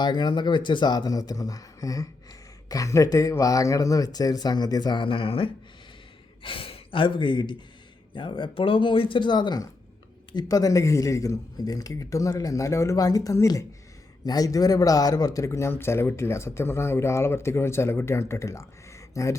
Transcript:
വാങ്ങണം എന്നൊക്കെ വെച്ച സാധനം സത്യം പറഞ്ഞാൽ കണ്ടിട്ട് വാങ്ങണമെന്ന് വെച്ച ഒരു സംഗതി സാധനമാണ്. അതിപ്പോൾ കൈ കിട്ടി. ഞാൻ എപ്പോഴോ മോഹിച്ചൊരു സാധനമാണ്, ഇപ്പം അതെന്റെ കയ്യിലിരിക്കുന്നു. ഇതെനിക്ക് കിട്ടുമെന്നറിയില്ല, എന്നാലും അവർ വാങ്ങി തന്നില്ലേ. ഞാൻ ഇതുവരെ ഇവിടെ ആരെ ബർത്ത്ഡേക്കും ഞാൻ ചിലവിട്ടില്ല. സത്യം പറഞ്ഞാൽ ഒരാളെ ബർത്ത്ഡേക്കും ചിലവിട്ട് ഞാൻ ഇട്ടിട്ടില്ല. ഞാൻ.